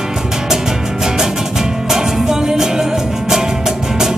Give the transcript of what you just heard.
Don't you fall in love?